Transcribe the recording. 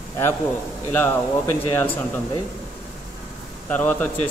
App ఇలా open చేయాల్సి ఉంటుంది. తర్వాత వచ్చేసి.